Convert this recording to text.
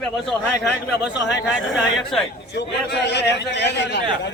260, 60 રૂપિયા, 260, 60 રૂપિયા, 61, 61, 61, 61 રૂપિયા.